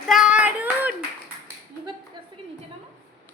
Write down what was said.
দারুণ। মুখের কাছ থেকে নিচে নামো।